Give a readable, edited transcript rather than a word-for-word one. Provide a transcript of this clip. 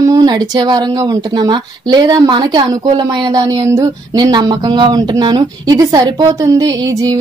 నడిచే వారంగా ఉంటున్నామా, లేదా మనకి అనుకూలమైన దాని యందు నేను నమ్మకంగా ఉంటున్నాను, ఇది సరిపోతుంది ఈ జీవితం.